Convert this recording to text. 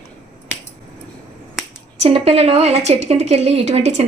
చిన్నపిల్లలు ఇలా చెట్టు కిందకి వెళ్ళి ఇటువంటి చిన్న